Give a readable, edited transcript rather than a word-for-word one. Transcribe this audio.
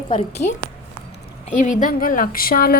వరకు ఈ విధంగా లక్ష్యాల.